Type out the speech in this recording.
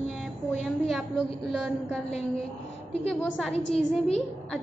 हैं, पोएम भी आप लोग लर्न कर लेंगे, ठीक है। वो सारी चीज़ें भी।